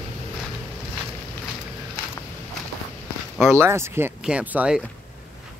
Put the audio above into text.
Our last campsite.